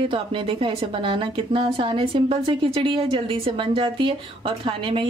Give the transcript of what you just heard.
तो आपने देखा इसे बनाना कितना आसान है, सिंपल सी खिचड़ी है, जल्दी से बन जाती है और खाने में।